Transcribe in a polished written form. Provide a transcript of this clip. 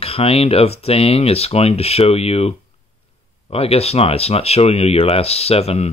kind of thing. It's going to show you, well, I guess not. It's not showing you your last 7